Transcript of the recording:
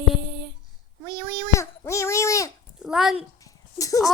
Ye ye ye. Lan.